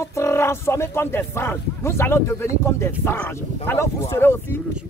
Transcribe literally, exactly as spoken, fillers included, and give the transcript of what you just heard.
Transformés comme des anges. Nous allons devenir comme des anges. Alors vous serez aussi.